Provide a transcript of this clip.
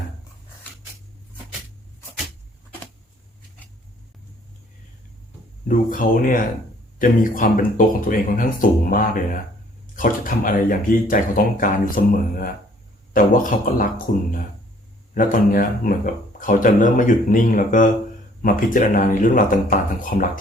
ดูเขาเนี่ยจะมีความเป็นตัวของตัวเองค่อนข้างสูงมากเลยนะเขาจะทำอะไรอย่างที่ใจเขาต้องการอยู่เสมอ แต่ว่าเขาก็รักคุณนะ แล้วตอนนี้เหมือนกับเขาจะเริ่มมาหยุดนิ่งแล้วก็มาพิจารณาในเรื่องราวต่างๆทางความรัก